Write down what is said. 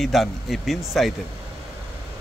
দামি এই বিন সাইডের।